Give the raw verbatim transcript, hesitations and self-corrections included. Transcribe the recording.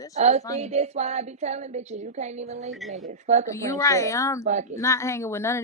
That shit Oh, see, funny. this why I be telling bitches you can't even link niggas. Fuck a You right. friendship. I'm Fuck it. not hanging with none of.